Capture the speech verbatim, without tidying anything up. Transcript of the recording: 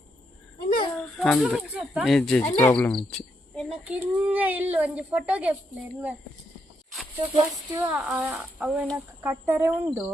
ಅಂದ್ ಇಜ್ಜಿ ಇಜ್ಜಿ, ಪ್ರಾಬ್ಲಮ್ ಇಜ್ಜಿ. ಎನ್ನ ಕಿನ್ನ ಇಲ್ಲ ಒಂಜಿ ಫೋಟೋ ಗೆಪ್ಲೆ. ಸೊ ಫಸ್ಟ್ ಅವೇನ ಕಟ್ಟರೆ ಉಂಡು.